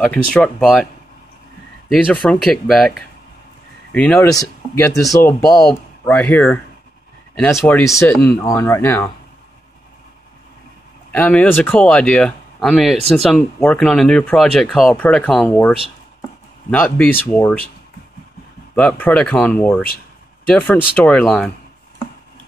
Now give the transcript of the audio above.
A ConstructBot. These are from Kickback. And you notice, get this little ball right here, and that's what he's sitting on right now. I mean, it was a cool idea. I mean, since I'm working on a new project called Predacon Wars, not Beast Wars, but Predacon Wars. Different storyline.